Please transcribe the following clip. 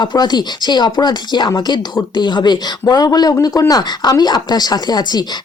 অপরাধী, সেই অপরাধীকে আমাকে ধরতেই হবে। বড় বলে, অগ্নিকন্যা, আমি আপনার সাথে আছি।